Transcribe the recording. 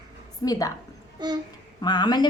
സ്മിത, മാമന്റെ.